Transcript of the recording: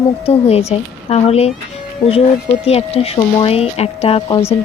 মুক্ত হয়ে যাই, তাহলে পুজোর প্রতি একটা সময়, একটা।